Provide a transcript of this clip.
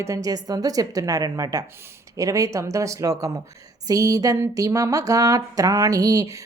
చేస్తుందో చెప్తున్నారనమాట. 29వ శ్లోకము. సీదంతి మమ గాత్రాణి.